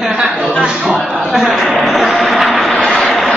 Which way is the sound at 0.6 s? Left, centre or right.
Centre.